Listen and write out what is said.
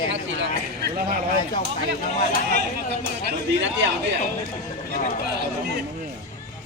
เจ้าไก่นะว่า ดีนะเตี้ยเมื่อกี้